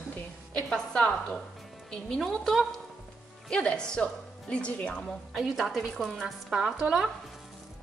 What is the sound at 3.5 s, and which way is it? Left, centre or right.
A woman's voice, centre.